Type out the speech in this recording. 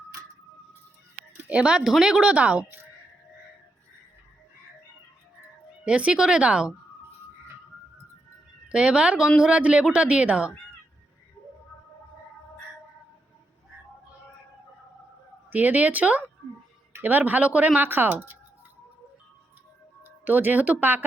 এবার ধনে গুঁড়ো দাও, বেশি করে দাও। তো এবার গন্ধরাজ লেবুটা দিয়ে দাও। দিয়ে দিয়েছো? এবার ভালো করে মাখাও। তো যেহেতু পাকা।